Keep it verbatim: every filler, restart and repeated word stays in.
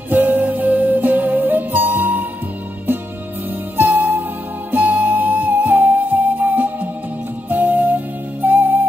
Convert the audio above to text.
(no speech)